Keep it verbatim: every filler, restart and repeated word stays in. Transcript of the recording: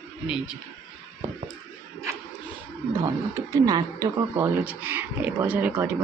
ନେଇଯିବୁ। ଧନ କେତେ ନାଟକ କରୁଛି ଏ ବୟସରେ କରିବ।